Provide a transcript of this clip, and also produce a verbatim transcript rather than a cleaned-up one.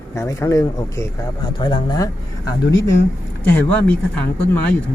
นะไว้ครั้งหนึ่งโอเคครับอ่าถอยหลังนะอ่าดูนิดนึง จะเห็นว่ามีกระถางต้นไม้อยู่ตรง